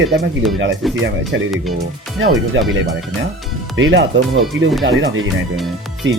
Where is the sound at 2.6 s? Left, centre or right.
Right.